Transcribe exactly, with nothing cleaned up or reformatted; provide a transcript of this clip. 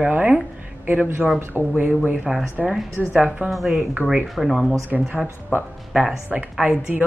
Drying, it absorbs way, way faster. This is definitely great for normal skin types, but best, like ideal.